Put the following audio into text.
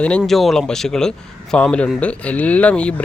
15ഓളം പശുക്കൾ ഫാമിലുണ്ട്. എല്ലാം ഈ